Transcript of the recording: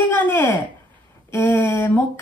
れがね、もう一